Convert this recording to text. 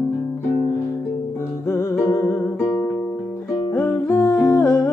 The love, her love.